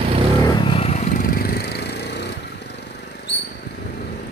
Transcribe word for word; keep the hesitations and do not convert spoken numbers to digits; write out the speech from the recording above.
(no speech)